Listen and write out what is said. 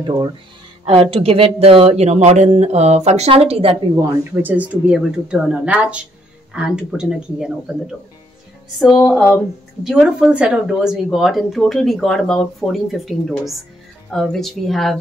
Door to give it the modern functionality that we want, which is to be able to turn a latch and to put in a key and open the door. So beautiful set of doors we got. In total, we got about 14-15 doors, which we have.